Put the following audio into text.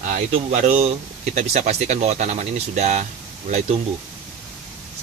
Nah, itu baru kita bisa pastikan bahwa tanaman ini sudah mulai tumbuh.